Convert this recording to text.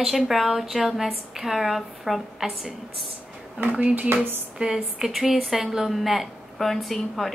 Lash and Brow Gel Mascara from Essence. I'm going to use this Catrice Sunglow Matte Bronzing Powder.